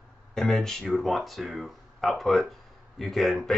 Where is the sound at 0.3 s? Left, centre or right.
Centre.